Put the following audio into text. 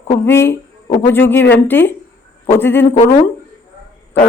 খুবই উপযোগী ব্যায়ামটি, প্রতিদিন করুন। কারণ।